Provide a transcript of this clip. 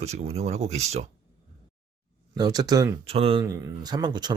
지금 운영을 하고 계시죠. 네, 어쨌든 저는 39,000원.